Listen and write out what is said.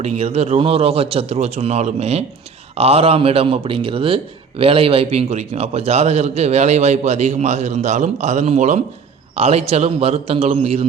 அப்படிங்கிறது ருணரோக சத்ருவை சொன்னாலுமே 6ஆம் இடம் அப்படிங்கிறது வேலை வாய்ப்பையும் குறிக்கும். அப்போ ஜாதகருக்கு வேலை வாய்ப்பு அதிகமாக இருந்தாலும் அதன் மூலம் அலைச்சலும் வருத்தங்களும்.